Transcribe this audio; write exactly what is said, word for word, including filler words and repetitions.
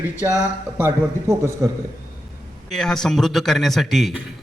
च्या पार्टवरती फोकस करतोय. हा समृद्ध करण्यासाठी.